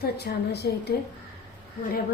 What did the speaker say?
तर छान अशा इथे वड्या.